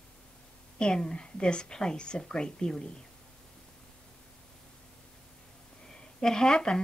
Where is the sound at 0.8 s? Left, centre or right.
Left.